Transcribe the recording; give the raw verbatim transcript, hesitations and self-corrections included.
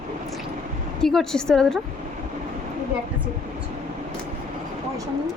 কি করছিস তোরা দুটো? ব্যাগটা সেট করছি, পয়সা নেই।